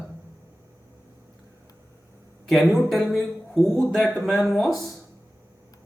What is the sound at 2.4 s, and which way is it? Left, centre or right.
A man's voice, centre.